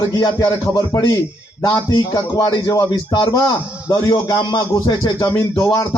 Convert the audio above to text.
ગયા ત્યારે ખબર પડી, દાંતી કકવાડી જેવા વિસ્તારમાં દરિયો ગામમાં ઘૂસે છે, જમીન ધોવાણ.